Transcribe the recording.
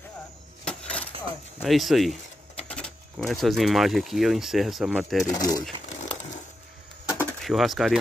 É isso aí. Com essas imagens aqui eu encerro essa matéria de hoje. Churrascaria.